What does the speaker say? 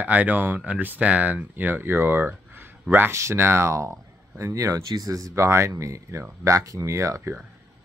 I don't understand, your rationale. And, Jesus is behind me, backing me up here.